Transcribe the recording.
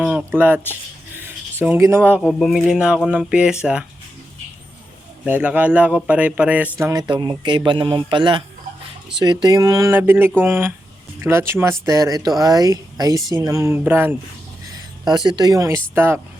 Clutch. So ang ginawa ko, bumili na ako ng pyesa. Dahil akala ko pare-parehas lang ito, magkaiba naman pala. So ito yung nabili kong Clutch Master, ito ay IC ng brand. Tapos ito yung stock.